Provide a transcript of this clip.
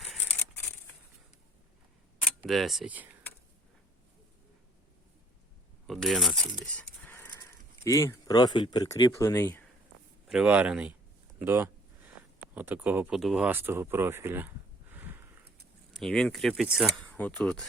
10, 11 десь. І профіль прикріплений, приварений до отакого подовгастого профіля. І він кріпиться отут.